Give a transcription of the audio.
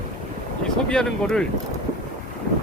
이 소비하는 거를.